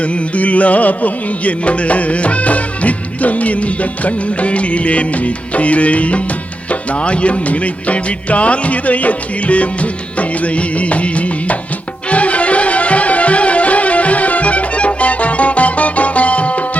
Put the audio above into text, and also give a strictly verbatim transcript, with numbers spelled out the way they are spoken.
இருந்து லாபம் என்ன? நித்தம் இந்த கண்களிலே நித்திரை, நாயன் நினைத்து விட்டால் இதயத்திலே முத்திரை.